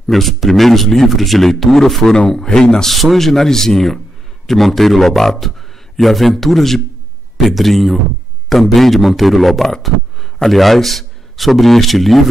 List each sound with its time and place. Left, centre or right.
0.1 s a man's voice: centre
2.9 s a man's voice: centre